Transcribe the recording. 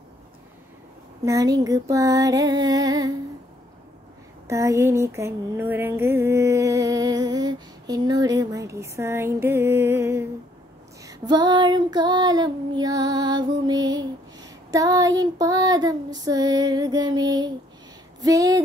நான் இங்கு பாட தாயே நீ கண்ணுறங்கு, என்னோடு மடி சாய்ந்து வாழும் காலம் யாவுமே தாயின் பாதம் சொர்க்கமே. வேத.